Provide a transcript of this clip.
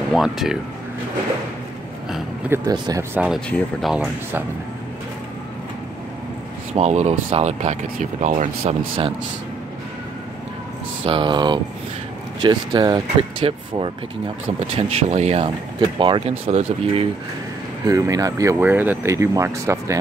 Want to. Look at this, they have salads here for $1.07. Small little salad packets here for $1.07. So just a quick tip for picking up some potentially good bargains for those of you who may not be aware that they do mark stuff down.